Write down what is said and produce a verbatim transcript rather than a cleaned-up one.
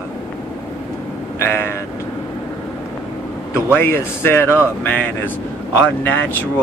And the way it's set up, man, is our natural.